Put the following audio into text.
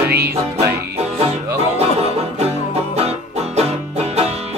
An easy place. Oh.